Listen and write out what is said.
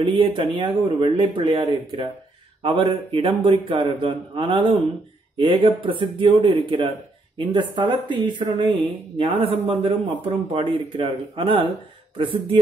வெளியே தனியாக ஒரு வெள்ளை பிள்ளையார் இருக்கிறார். அவர் இடம்புரிக்காரர் தான், ஆனாலும் ஏக பிரசித்தியோடு இருக்கிறார். இந்த ஸ்தலத்து ஈஸ்வரனை ஞானசம்பந்தரும் அப்புறம் பாடியிருக்கிறார்கள். ஆனால் பிரசித்தி.